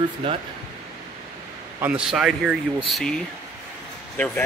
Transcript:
Roof nut. On the side here, you will see their vent.